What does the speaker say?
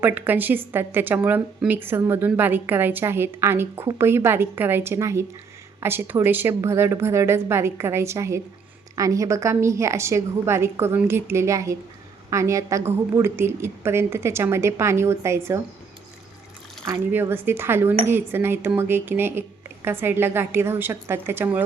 पटकन शिजतात, त्याच्यामुळं मिक्सरमधून बारीक करायचे आहेत आणि खूपही बारीक करायचे नाहीत, असे थोडेसे भरड भरडच बारीक करायचे आहेत. आणि हे बघा, मी हे असे गहू बारीक करून घेतलेले आहेत. आणि आता गहू बुडतील इथपर्यंत त्याच्यामध्ये पाणी ओतायचं आणि व्यवस्थित हलवून घ्यायचं, नाही तर मग एक नाही एका साईडला गाठी राहू शकतात, त्याच्यामुळं.